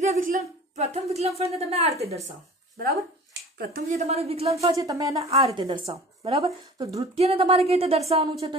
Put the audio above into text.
વિકલન, પ્રથમ વિકલન ફળને તમે આ રીતે દર્શાવો, બરાબર? પ્રથમ જે તમારું વિકલન ફળ છે તમે એને આ રીતે દર્શાવો, બરાબર? તો દ્વિતીયને તમારે કઈ રીતે દર્શાવવાનું છે? તો